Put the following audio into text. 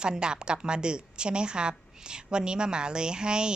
ฟันดาบกลับมาดึกใช่ไหมครับ วันนี้มาหมาเลยให้